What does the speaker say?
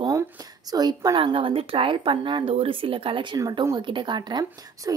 So இப்போ நாங்கள் வந்து ட்ரையல் பண்ண அந்த ஒரு சில கலெக்ஷன் மட்டும் உங்ககிட்ட காட்டுறேன். ஸோ.